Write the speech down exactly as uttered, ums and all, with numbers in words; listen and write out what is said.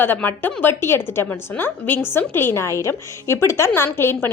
அதை மட்டும் வெட்டி எடுத்துட்டோம்னு சொன்னால் விங்ஸும் க்ளீன் ஆயிரும். இப்படித்தான் நான் க்ளீன் பண்ணி.